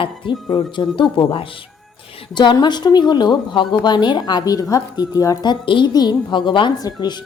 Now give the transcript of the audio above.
রাত্রি পর্যন্ত উপবাস। জন্মাষ্টমী হলো ভগবানের আবির্ভাব তিথি, অর্থাৎ এই দিন ভগবান শ্রীকৃষ্ণ।